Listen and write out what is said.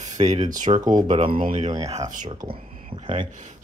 Faded circle, but I'm only doing a half circle, okay?